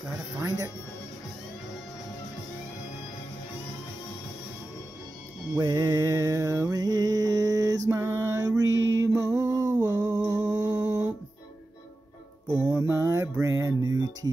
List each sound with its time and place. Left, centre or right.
0.4 s speech: right
5.6 s mantra: right
8.0 s a sound: right
8.4 s mantra: right
8.8 s music: right
9.8 s a sound: right
10.5 s mantra: right
12.4 s mantra: right
13.0 s a sound: right